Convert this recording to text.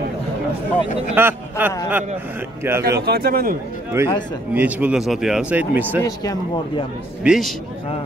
Gap yo'q. Qancha mana u? Voy, nechi puldan sotyapsiz, aytmaysiz? 5 kami bor deyapmiz. 5? Ha.